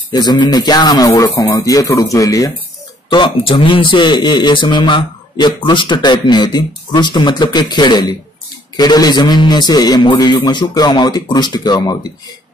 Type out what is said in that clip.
એ જમીનને કયા નામે ઓળખવામાં આવતી એ થોડુંક જોઈ લઈએ. તો જમીન છે એ એ સમયમાં એ કૃષ્ટ ટાઈપની હતી. કૃષ્ટ મતલબ કે ખેડેલી. ખેડેલી જમીનને છે એ મૌર્ય યુગમાં શું કહેવામાં આવતી? કૃષ્ટ કહેવામાં આવતી.